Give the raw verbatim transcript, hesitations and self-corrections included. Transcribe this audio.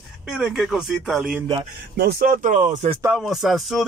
Miren qué cosita linda. Nosotros estamos a su